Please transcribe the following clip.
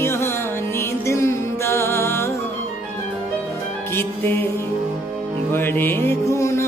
नहीं दिंदा, कीते बड़े गुनाह।